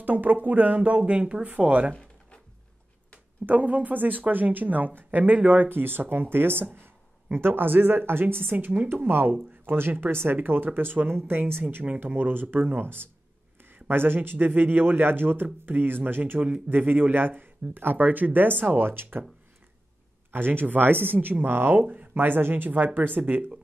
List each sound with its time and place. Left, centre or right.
0.0 s speech: right
3.4 s a woman's voice: right
16.3 s speech: right
16.6 s speech: right
20.2 s speech: right
21.8 s speech: right
22.1 s speech: right